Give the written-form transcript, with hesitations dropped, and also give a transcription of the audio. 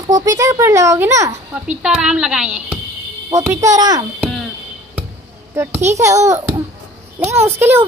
पपीता के पेड़ लगाओगी ना? पपीता और आम लगाए। पपीता और आम। तो ठीक है, लेकिन उसके लिए।